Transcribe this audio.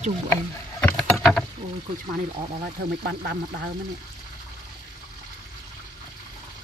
ជូរអីអូយក្រូចឆ្មានេះល្អដល់ហើយធ្វើមិនបានដាំមកដើមនេះ។